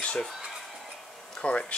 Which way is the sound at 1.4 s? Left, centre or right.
Left.